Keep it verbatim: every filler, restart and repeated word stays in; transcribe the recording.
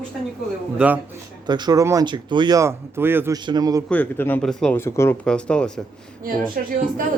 Пошта ніколи в Да. не пише. Так що, Романчик, твоя, твоє згущене молоко, яке ти нам прислав, ось коробка осталася. О. Ні, ну ще ж його осталось.